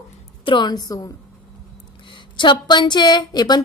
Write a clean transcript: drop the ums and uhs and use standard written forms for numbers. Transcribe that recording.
300. 56 છે, એ પણ.